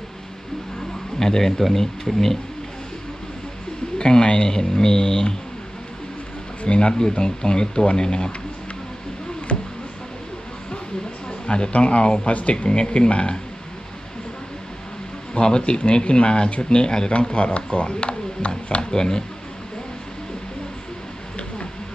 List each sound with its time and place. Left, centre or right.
1.2 s speech: centre
1.6 s speech: centre
4.0 s speech: left
6.6 s speech: left
7.0 s speech: left
9.5 s a sound: left
11.4 s speech: left
12.3 s speech: left
12.6 s speech: left
15.4 s speech: left
17.1 s speech: left
18.8 s speech: left